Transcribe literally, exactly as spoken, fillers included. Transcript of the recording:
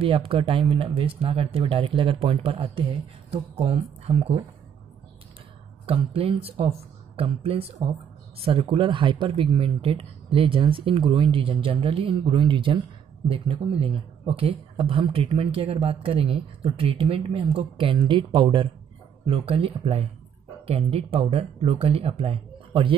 भी आपका time waste ना करते हुए डायरेक्टली अगर पॉइंट पर आते हैं तो कॉम हमको complaints of complaints of circular hyperpigmented lesions in groin region, generally in groin region देखने को मिलेंगे। ओके, अब हम ट्रीटमेंट की अगर बात करेंगे तो ट्रीटमेंट में हमको candid powder locally apply, candid powder locally apply और ये।